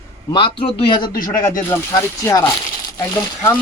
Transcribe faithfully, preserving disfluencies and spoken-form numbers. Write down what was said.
মাত্র দুই হাজার দুইশো টাকা দিয়ে দিলাম। শাড়ির চেহারা একদম খান।